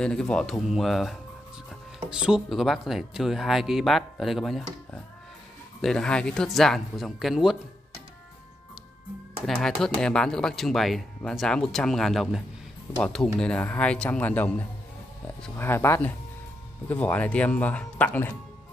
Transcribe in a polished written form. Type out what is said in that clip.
Đây là cái vỏ thùng súp để các bác có thể chơi hai cái bát ở đây các bác nhé. Đây là hai cái thớt dàn của dòng Kenwood. Cái này hai thớt này em bán cho các bác trưng bày, bán giá 100.000 đồng này. Cái vỏ thùng này là 200.000 đồng này. Đấy, hai bát này. Cái vỏ này thì em tặng này.